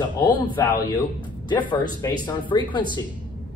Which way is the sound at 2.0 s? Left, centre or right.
Centre.